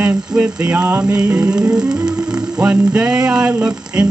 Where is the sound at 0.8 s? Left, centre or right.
Right.